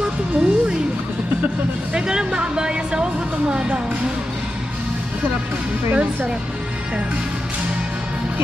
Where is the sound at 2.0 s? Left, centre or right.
Centre.